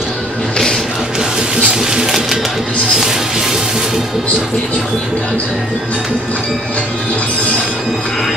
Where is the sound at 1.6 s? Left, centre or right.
Centre.